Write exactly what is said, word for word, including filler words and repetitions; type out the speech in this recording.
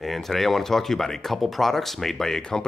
And today I want to talk to you about a couple products made by a company.